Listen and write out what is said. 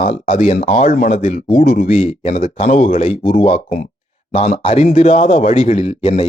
அது என் ஆழ் மனதில் ஊடுருவி எனது கனவுகளை உருவாக்கும். நான் அறிந்திராத வழிகளில் என்னை